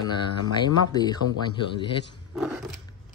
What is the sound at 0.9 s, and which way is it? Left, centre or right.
Speech, centre.